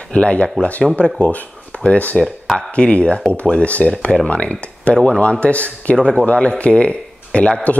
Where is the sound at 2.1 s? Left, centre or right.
Centre.